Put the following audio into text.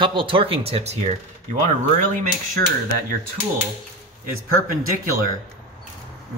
Couple torquing tips here. You want to really make sure that your tool is perpendicular.